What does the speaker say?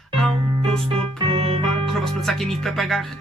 Autostopowa krowa z plecakiem i w pepegach.